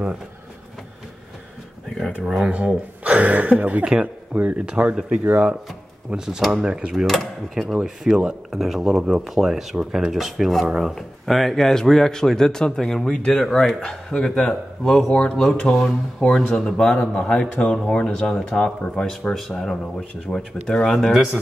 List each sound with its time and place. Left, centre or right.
2.2 s speech: centre
2.5 s speech: right
7.1 s speech: centre
8.5 s a man's voice: centre